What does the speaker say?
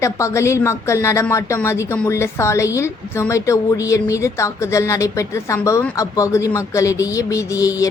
பகலில் மக்கள் நடமாட்டம் அதிகம் உள்ள சாலையில் சொமேட்டோ ஊழியர் மீது தாக்குதல் நடைபெற்ற சம்பவம் அப்பகுதி மக்களிடையே பீதியை.